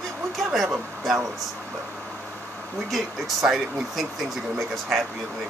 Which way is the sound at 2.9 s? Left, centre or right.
Centre.